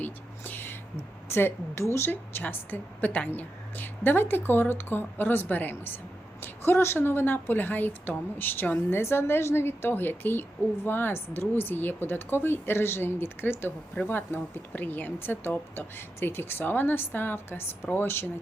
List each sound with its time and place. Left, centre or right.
0.0 s whispering: left
1.3 s a woman's voice: left